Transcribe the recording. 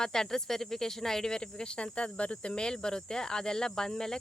ಮತ್ತು address verification, ID verification ಅಂತ ಅದು ಬರುತ್ತೆ, ಮೇಲ್ ಬರುತ್ತೆ. ಅದೆಲ್ಲ ಬಂದಮೇಲೆ.